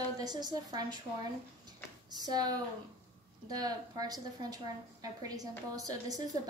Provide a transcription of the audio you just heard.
So this is the French horn. So the parts of the French horn are pretty simple. So this is the